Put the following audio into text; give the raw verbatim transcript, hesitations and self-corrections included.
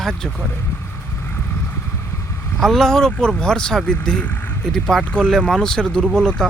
সাহায্য করে। আল্লাহর ওপর ভরসা বৃদ্ধি। এটি পাঠ করলে মানুষের দুর্বলতা।